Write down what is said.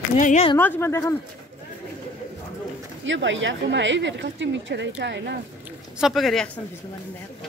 यहाँ यहाँ नजिकमा देखाउनु। यो भैयाकोमा है फेरि कति मिठो रहेछ होइन। सबैको रियाक्सन खिच्नु पर्ने।